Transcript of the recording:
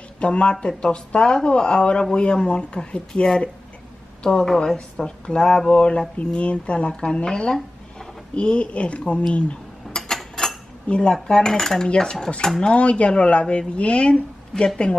Tomate tostado. Ahora voy a molcajetear todo esto, el clavo, la pimienta, la canela y el comino. Y la carne también ya se cocinó, ya lo lavé bien, ya tengo.